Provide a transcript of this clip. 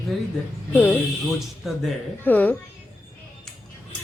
দেয়, রোজটা দেয়। হুম।